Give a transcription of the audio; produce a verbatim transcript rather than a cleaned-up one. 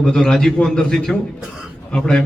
બધો રાજીપો અંદરથી થયો. આપણા.